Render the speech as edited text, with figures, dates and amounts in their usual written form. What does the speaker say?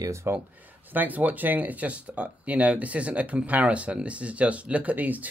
Fault. So thanks for watching. It's just, you know, this isn't a comparison. This is just look at these